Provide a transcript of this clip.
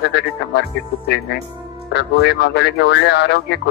ಸಮರ್ಪಿಸುತ್ತೇನೆ. ಪ್ರಭುವೇ, ಮಗಳಿಗೆ ಒಳ್ಳೆಯ ಆರೋಗ್ಯ.